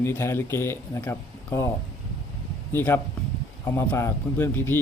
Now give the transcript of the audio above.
นี้แท้หรือเก๊นะครับ ก็ นี่ครับเอามาฝากเพื่อนๆพี่ๆ